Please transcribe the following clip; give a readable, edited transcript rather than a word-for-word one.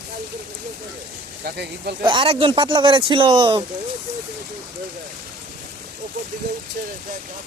আরেকজন পাতলা করে ছিল। উপর দিকে উঠছে।